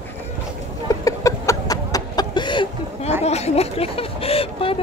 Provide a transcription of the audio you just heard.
ป้าดานะคะป้า